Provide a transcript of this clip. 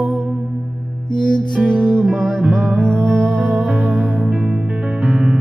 Into my mouth.